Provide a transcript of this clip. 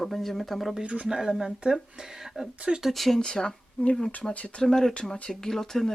Bo będziemy tam robić różne elementy. Coś do cięcia. Nie wiem, czy macie trymery, czy macie gilotyny.